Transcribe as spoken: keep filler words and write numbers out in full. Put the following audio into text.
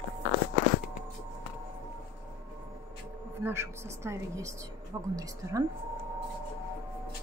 В нашем составе есть вагон-ресторан.